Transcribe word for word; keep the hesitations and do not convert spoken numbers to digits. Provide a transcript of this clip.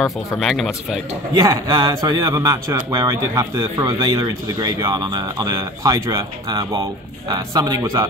Powerful for Magnamhut's effect. Yeah, uh, so I did have a matchup where I did have to throw a Veiler into the graveyard on a on a Hydra uh, while uh, summoning was up.